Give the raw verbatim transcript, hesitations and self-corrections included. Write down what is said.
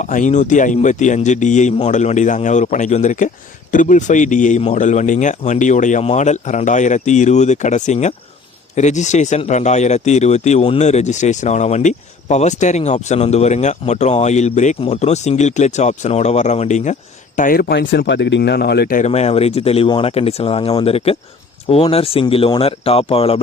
ஐநூற்றி ஐம்பத்தி அஞ்சு டிஐ மாடல் வண்டி தாங்க விற்பனைக்கு வந்திருக்கு. Triple five DI model வண்டிங்க. வண்டியோடைய மாடல் ரெண்டாயிரத்தி இருபது கடைசிங்க. ரெஜிஸ்ட்ரேஷன் ரெண்டாயிரத்தி இருபத்தி ஒன்று ரெஜிஸ்ட்ரேஷன் ஆன வண்டி. Power steering option வந்து வருங்க. மற்றும் ஆயில் பிரேக் மற்றும் சிங்கிள் கிளச் ஆப்ஷனோட வர்ற வண்டிங்க. டயர் பாயிண்ட்ஸ்னு பார்த்துக்கிட்டிங்கன்னா நாலு டயருமே ஆவரேஜ் தெளிவான கண்டிஷனில் தாங்க வந்திருக்கு. Owner single owner, top available.